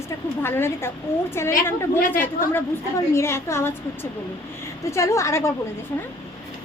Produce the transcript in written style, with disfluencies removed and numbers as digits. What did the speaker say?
খুব ভালো লাগে। তা ও চ্যানেলের নামটা বলেছে, তো তোমরা বুঝতে পারো এরা এত আওয়াজ করছে বলে। তো চলো আরেকবার বলে দে শোনা।